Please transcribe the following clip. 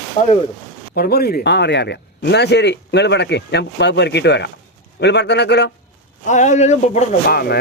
അതെ, പറമ്പില്ലേ? ആ, അറിയാം അറിയാം. എന്നാ ശരി, നിങ്ങൾ പടക്ക്, ഞാൻ പെറുക്കിയിട്ട് വരാം. നിങ്ങൾ പടത്തണക്കലോ. ആ, ഇവിടെ. ആ.